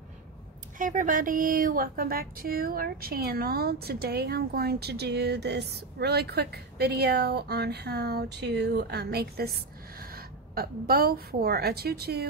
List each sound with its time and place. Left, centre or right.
0.7 s speech: right